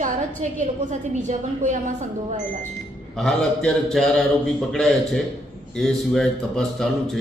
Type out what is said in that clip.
ચાર જ છે કે એ લોકો સાથે બીજા પણ કોઈ આમાં સંડોવાયેલા છે? હાલ અત્યારે ચાર આરોપી પકડાયા છે, એ સિવાય તપાસ ચાલુ છે.